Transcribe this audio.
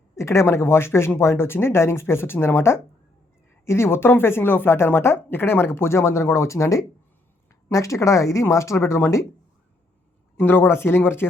ఇక్కడే మనకి wash basin point వచ్చింది, డైనింగ్ స్పేస్ వచ్చింది అనమాట. ఇది ఉత్తరం ఫేసింగ్లో ఫ్లాట్ అనమాట. ఇక్కడే మనకి పూజా మందిరం కూడా వచ్చిందండి. నెక్స్ట్ ఇక్కడ ఇది మాస్టర్ బెడ్రూమ్ అండి. ఇందులో కూడా సీలింగ్ వర్క్.